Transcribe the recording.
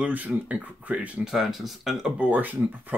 Evolution and creation scientists and abortion.